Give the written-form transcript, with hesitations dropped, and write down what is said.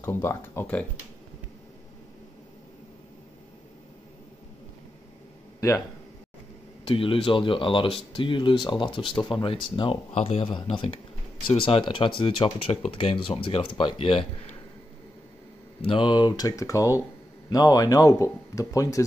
Come back. Okay. Yeah. Do you lose a lot of stuff on raids? No, hardly ever. Nothing. Suicide. I tried to do the chopper trick, but the game doesn't want me to get off the bike. Yeah. No, take the call. No, I know, but the point is.